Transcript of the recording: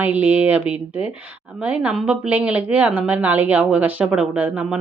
இல்லையே அப்படின்ட்டு. அது மாதிரி நம்ம பிள்ளைங்களுக்கு அந்த மாதிரி நாளைக்கு அவங்க கஷ்டப்படக்கூடாது. நம்ம.